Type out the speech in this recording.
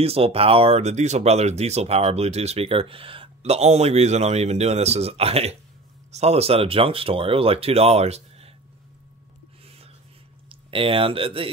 Diesel Power, the Diesel Brothers Diesel Power Bluetooth speaker. The only reason I'm even doing this is I saw this at a junk store. It was like $2. And